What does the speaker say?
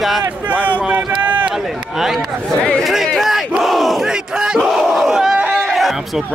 Right or wrong, all right? Click, clack! Click, clack! I'm so proud.